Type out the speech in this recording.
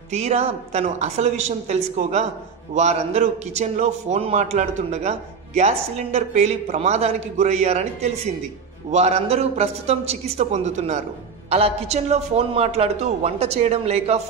తీరా తను అసలు విషయం తెలుసుకోగా వారందరూ కిచెన్లో ఫోన్ మాట్లాడుతుండగా గ్యాస్ సిలిండర్ పేలి ప్రమాదానికి గురయ్యారని తెలిసింది. వారందరూ ప్రస్తుతం చికిత్స పొందుతున్నారు. అలా కిచెన్లో ఫోన్ మాట్లాడుతూ వంట చేయడం లేక.